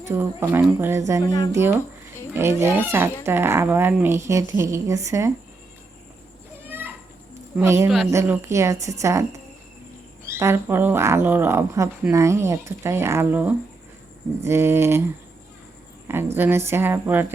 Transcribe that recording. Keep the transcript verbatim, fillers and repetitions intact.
একটু কমেন্ট করে জানিয়ে দিও। এই যে চাঁদটা আবার মেঘে ঢেকে গেছে, মেঘের মধ্যে লুকিয়ে আছে চাঁদ। তারপরেও আলোর অভাব নাই, এতটাই আলো যে একজনের চেহারা পুরোটা।